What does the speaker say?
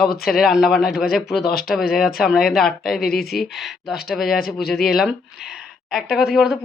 কাপড় ছেড়ে রান্না বান্নায় ঢোকা যায়। পুরো 10টা বেজে গেছে, আমরা এখান থেকে 8টায় বেরিয়েছি, 10টা বেজে গেছে, পুজো দিয়ে এলাম। একটা কথা কি বলতো?